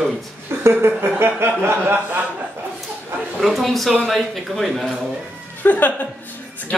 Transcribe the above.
Víc. Proto musela najít někoho jiného.